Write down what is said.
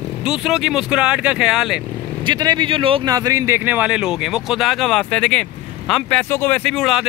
दूसरों की मुस्कुराहट का ख्याल है। जितने भी जो लोग नाज़रीन देखने वाले लोग हैं, वो खुदा का वास्ता है, देखें हम पैसों को वैसे भी उड़ा।